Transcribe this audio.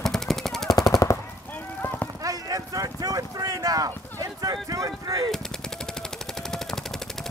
Hey, insert 2 and 3 now. Insert 2 and 3.